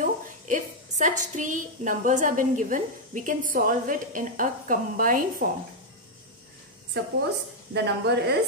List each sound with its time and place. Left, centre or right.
0.0 s a sound: right
1.2 s a woman's voice: right
7.0 s a woman's voice: right